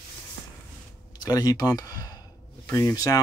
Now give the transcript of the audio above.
It's got a heat pump, premium sound.